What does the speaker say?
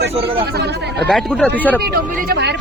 अरे बॅट कुठे आहे तुषार? डोंबिवलीच्या बाहेर.